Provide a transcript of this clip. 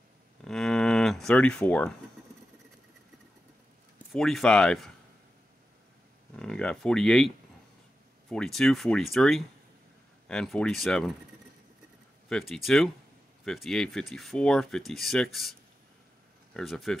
34, 45. We got 48, 42, 43, and 47. 52, 58, 54, 56. There's a 50.